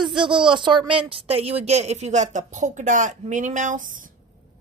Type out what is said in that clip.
This is the little assortment that you would get if you got the polka dot Minnie Mouse.